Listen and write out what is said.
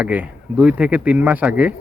আগে, 2 থেকে 3 মাস আগে।